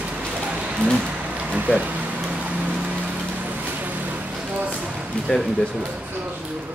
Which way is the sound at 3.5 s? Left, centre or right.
Right.